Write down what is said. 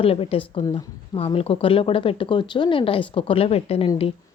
పెట్టేసుకుందాం. మామూలు కుక్కర్లో కూడా పెట్టుకోవచ్చు, నేను రైస్ కుక్కర్లో పెట్టానండి.